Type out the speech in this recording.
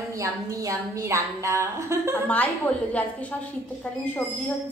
Yummy yummy রান্না। মাই বললো যে আজকে সব শীতকালীন সবজি হচ্ছে।